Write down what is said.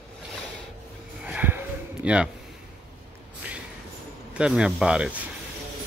Yeah. Tell me about it.